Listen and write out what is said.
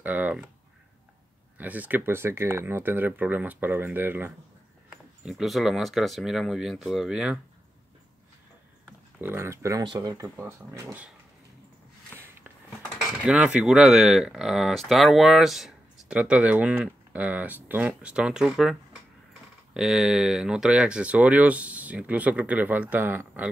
Así es que pues sé que no tendré problemas para venderla. Incluso la máscara se mira muy bien todavía. Pues bueno, esperemos a ver qué pasa, amigos. Aquí una figura de Star Wars. Se trata de un Stormtrooper. No trae accesorios. Incluso creo que le falta algo.